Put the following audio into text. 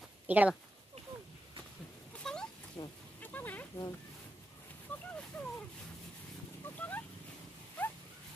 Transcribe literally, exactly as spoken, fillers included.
ఇక్కడ.